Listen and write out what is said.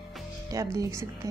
ये आप देख सकते हैं।